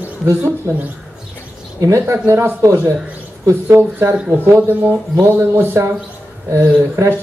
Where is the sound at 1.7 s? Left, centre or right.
Right.